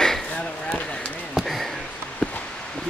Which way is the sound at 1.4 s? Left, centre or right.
Centre.